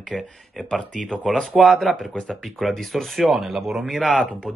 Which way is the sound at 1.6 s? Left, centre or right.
Centre.